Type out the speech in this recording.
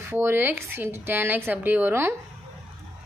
4x into tan x அப்படியே வரும்.